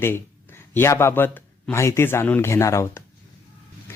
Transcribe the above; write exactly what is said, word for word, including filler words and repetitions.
याबाबत माहिती जाणून घेणार आहोत.